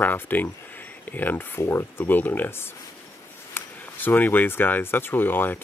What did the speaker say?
Crafting and for the wilderness. So anyways, guys, that's really all I have to